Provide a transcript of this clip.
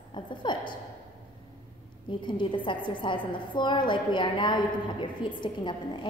of the foot. You can do this exercise on the floor like we are now. You can have your feet sticking up in the